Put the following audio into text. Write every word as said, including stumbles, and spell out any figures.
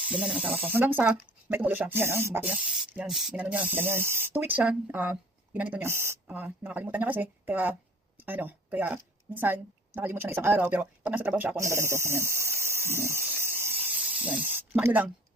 Ganyan ang asawa ko. Hanggang sa may tumulo siya. Yan, ah, ang baki niya. Yan, ginano niya, ganyan. Two weeks siya, ah, ginanito niya. Ah, nakakalimutan niya kasi, kaya, ano, kaya, minsan, nakalimot siya ng isang araw, pero pag nasa trabaho siya, ako ang nagaganito. Ganyan. Ganyan. Yan. Maano lang,